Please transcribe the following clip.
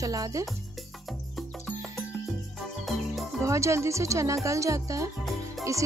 चला दें। बहुत जल्दी से चना गल जाता है, इसी।